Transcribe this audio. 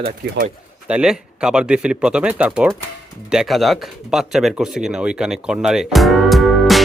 যাক কি হয়। তাইলে খাবার দিয়ে ফেলি প্রথমে, তারপর দেখা যাক বাচ্চা বের করছে কিনা ওইখানে কর্নারে।